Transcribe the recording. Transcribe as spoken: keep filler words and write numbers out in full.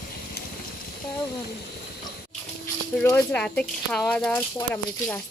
তাও ভালো। রোজ রাতে খাওয়া দাওয়ার পর আমরা একটু রাস্তা।